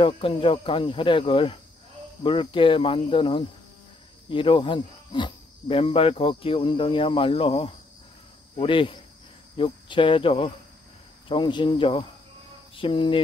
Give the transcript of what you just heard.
끈적끈적한 혈액을 묽게 만드는 이러한 맨발 걷기 운동이야말로 우리 육체적, 정신적, 심리.